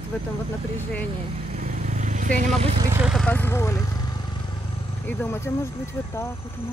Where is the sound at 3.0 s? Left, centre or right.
Centre.